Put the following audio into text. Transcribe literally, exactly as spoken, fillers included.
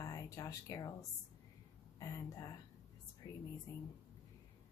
By Josh Garrels, and uh, it's pretty amazing.